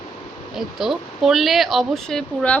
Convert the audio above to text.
এই তো পরলে অবশ্যই পুরা।